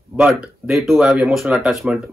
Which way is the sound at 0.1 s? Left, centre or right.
Centre.